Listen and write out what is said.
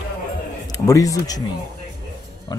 103 ming.